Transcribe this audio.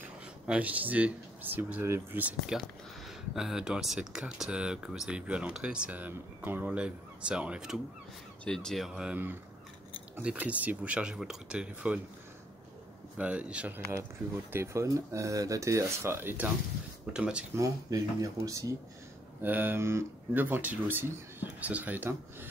Ouais, je disais, si vous avez vu cette carte, dans cette carte que vous avez vue à l'entrée, quand on l'enlève, ça enlève tout. C'est-à-dire les prises, si vous chargez votre téléphone, bah, il ne chargera plus votre téléphone. La télé, elle sera éteinte automatiquement, les lumières aussi, le ventilo aussi, ça sera éteint.